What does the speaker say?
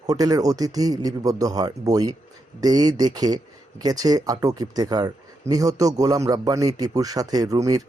হোটেলের অতিথি লিপিবদ্ধ হয় বই দেখে গেছে আটক ইফতেখার। নিহত গোলাম রাব্বানী টিপুর সাথে রুমির।